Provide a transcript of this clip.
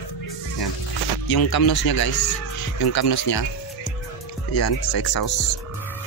Yan. At yung camnos niya guys, yung camnos niya, yan, sa exhaust.